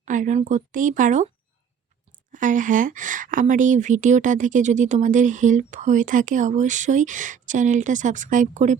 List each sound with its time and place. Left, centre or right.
0.0 s a woman's voice: right
2.3 s a woman's voice: right